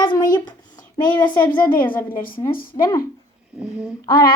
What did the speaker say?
Yazmayıp meyve sebze de yazabilirsiniz. Değil mi? Ara.